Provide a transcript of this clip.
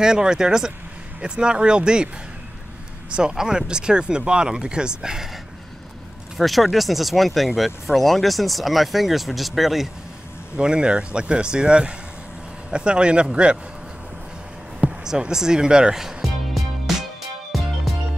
Handle right there, it's not real deep. So I'm gonna just carry it from the bottom because for a short distance it's one thing, but for a long distance, my fingers were just barely going in there like this. See that? That's not really enough grip. So this is even better.